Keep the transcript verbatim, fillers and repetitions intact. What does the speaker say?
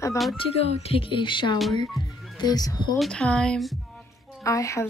About to go take a shower. This whole time I have